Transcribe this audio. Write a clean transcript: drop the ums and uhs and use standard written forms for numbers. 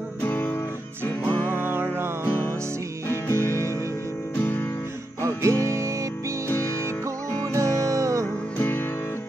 Tsimara simi. Age pi kuna.